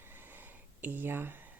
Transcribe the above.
І я.